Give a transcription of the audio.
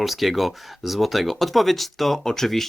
Polskiego złotego? Odpowiedź to oczywiście